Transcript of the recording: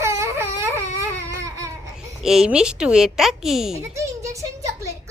এই মিষ্টু, এটা কি? এটা তো ইনজেকশন চকলেট।